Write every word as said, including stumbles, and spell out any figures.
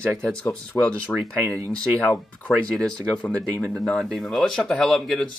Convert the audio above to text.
Exact head sculpts as well, just repainted. You can see how crazy it is to go from the demon to non-demon. But let's shut the hell up and get into